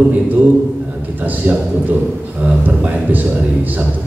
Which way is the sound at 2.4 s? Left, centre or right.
Right.